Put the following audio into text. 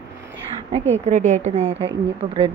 അങ്ങനെ കേക്ക് റെഡിയായിട്ട് നേരെ ഇനിയിപ്പോൾ ബ്രെഡ്.